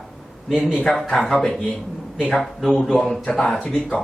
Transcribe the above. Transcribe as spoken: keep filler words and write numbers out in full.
นี่นี่ครับทางเข้าเป็นอย่างนี้นี่ครับดูดวงชะตาชีวิตของ